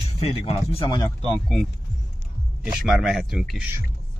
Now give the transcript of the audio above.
Félig van az üzemanyagtankunk, és már mehetünk is.